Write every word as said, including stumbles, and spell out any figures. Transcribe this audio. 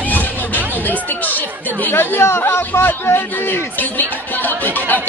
Danielle, have my baby! Excuse me.